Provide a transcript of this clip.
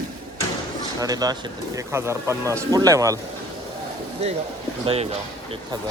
1050 ते 1050. कुठला आहे माल? दहेगाव. 1000.